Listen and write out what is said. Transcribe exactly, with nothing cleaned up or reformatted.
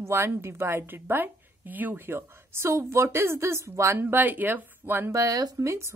one divided by U here. So what is this one by F? one by F means